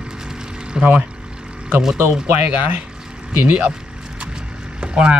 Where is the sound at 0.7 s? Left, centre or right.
Right.